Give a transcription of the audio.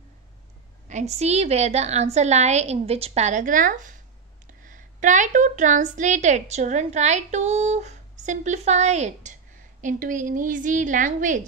And see where the answer lie in which paragraph. Try to translate it, children. Try to simplify it into an easy language.